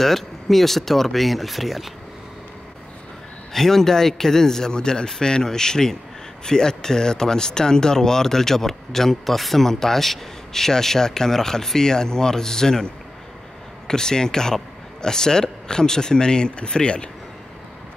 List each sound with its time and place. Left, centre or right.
0.0 s speech: centre
3.5 s speech: centre